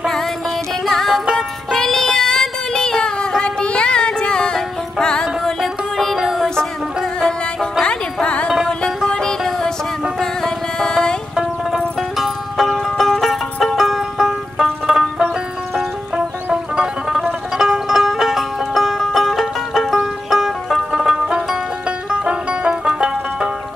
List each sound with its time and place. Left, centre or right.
0.8 s music: centre
7.8 s music: centre
12.2 s music: centre
22.1 s banjo: centre